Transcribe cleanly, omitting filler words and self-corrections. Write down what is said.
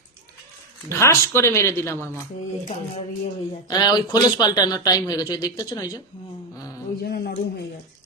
ঢাস করে মেরে দিলাম আমার মা। ইয়ে হয়ে যাচ্ছে। হ্যাঁ, ওই খোলস পাল্টানোর টাইম হয়ে গেছে, ওই দেখতে পাচ্ছেন ওই যে। হ্যাঁ, ওই জন্য নরম হয়ে গেছে।